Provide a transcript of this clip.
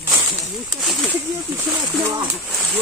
মুখটাকে দিয়ে গিয়ে পিছনে।